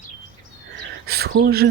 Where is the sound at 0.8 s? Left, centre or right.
Right.